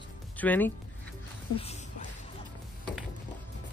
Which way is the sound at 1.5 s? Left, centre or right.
Centre.